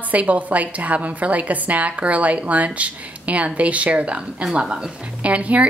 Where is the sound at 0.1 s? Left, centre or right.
Right.